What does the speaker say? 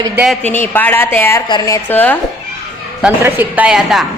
विद्यार्थिनी पाढा तयार करण्याचं तंत्र शिकताय आता.